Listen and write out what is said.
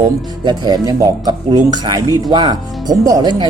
ม และแถมยังบอกกับลุงขายมีดว่า ผมบอกแล้วไง